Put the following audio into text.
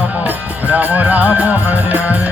Ram Ram Hare Hare.